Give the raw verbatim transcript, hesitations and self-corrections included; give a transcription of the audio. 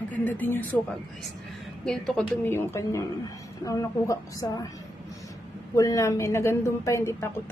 Maganda din yung suka, guys. Ganito kadumi yung kanyang ang nakuha ko sa wall namin. Nagandun pa, hindi pa ako.